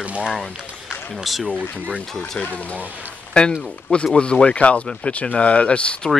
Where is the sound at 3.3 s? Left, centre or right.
Centre.